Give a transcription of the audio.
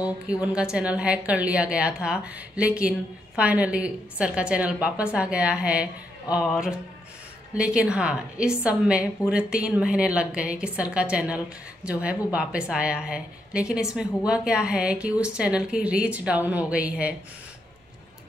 कि उनका channel hack कर लिया गया था, लेकिन फाइनली सर का चैनल वापस आ गया है। और लेकिन हाँ, इस सब में पूरे 3 महीने लग गए कि सर का चैनल जो है वो वापस आया है। लेकिन इसमें हुआ क्या है कि उस चैनल की रीच डाउन हो गई है।